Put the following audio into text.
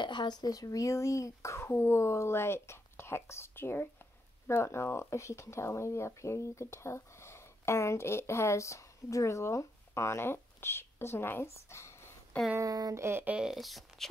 It has this really cool, like, texture. I don't know if you can tell, maybe up here you could tell. And it has drizzle on it, which is nice. And it is